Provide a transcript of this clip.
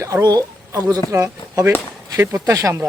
আরও অগ্রযাত্রা হবে সেই প্রত্যাশা আমরা।